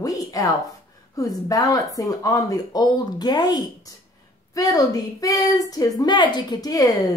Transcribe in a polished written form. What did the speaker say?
Wee elf who's balancing on the old gate. Fiddle-dee-fizz, 'tis magic it is.